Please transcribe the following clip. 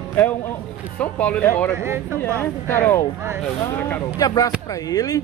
Em São Paulo ele mora, viu? É, São Paulo. Carol. É, o nome dele é Carol. Um abraço pra ele.